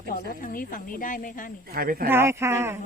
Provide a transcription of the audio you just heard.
จอดรถทางนี้ฝั่งนี้ได้ไหมคะนี่ ใครไปใส่ ได้ค่ะ